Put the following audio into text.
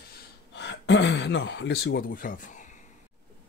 Now, let's see what we have.